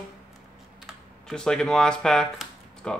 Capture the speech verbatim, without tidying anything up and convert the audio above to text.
Just like in the last pack. It's got